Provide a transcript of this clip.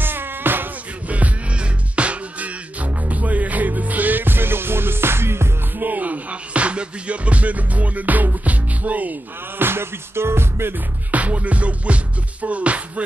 Player haters every minute wanna see your clothes, and every other minute wanna know what you drove, and every third minute wanna know if the furs rent.